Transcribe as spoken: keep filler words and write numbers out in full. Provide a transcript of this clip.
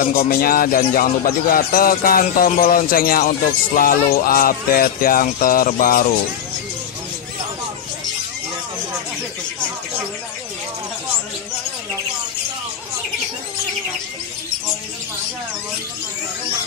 Dan komennya, dan jangan lupa juga tekan tombol loncengnya untuk selalu update yang terbaru.